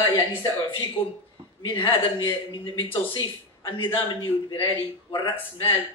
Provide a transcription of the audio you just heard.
يعني سأعفيكم من هذا من توصيف النظام النيوليبرالي والرأسمال.